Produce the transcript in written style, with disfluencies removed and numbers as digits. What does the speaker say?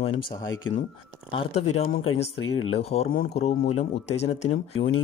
സഹായിക്കുന്നു. ആർത്തവവിരാമം കഴിഞ്ഞ സ്ത്രീകളിൽ ഹോർമോൺ കുറവ് മൂലം ഉത്തേജനത്തിനും യോനി